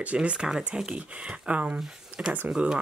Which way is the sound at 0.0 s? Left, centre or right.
Right.